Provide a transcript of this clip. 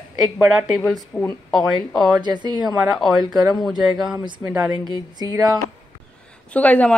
एक बड़ा table spoon oil, और जैसे ही हमारा ऑयल गर्म हो जाएगा हम इसमें डालेंगे ज़ीरा। सो गाइस, हमारा